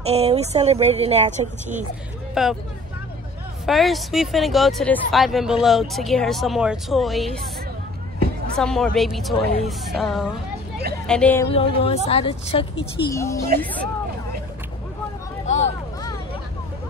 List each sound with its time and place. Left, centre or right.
0.0 s speech: centre
2.4 s speech: centre
3.6 s speech: centre
8.5 s speech: centre
11.4 s a woman's voice: centre
15.4 s a sound: centre